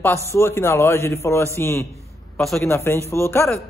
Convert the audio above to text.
Passou aqui na loja, ele falou assim, passou aqui na frente, falou: cara,